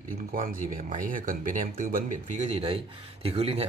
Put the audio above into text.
Liên quan gì về máy hay cần bên em tư vấn miễn phí cái gì đấy thì cứ liên hệ.